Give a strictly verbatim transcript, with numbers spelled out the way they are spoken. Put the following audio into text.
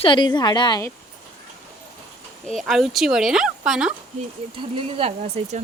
सारी झाडं आहेत. हे आळूची वडे ना पानं. ही ठरलेली जागा असायची.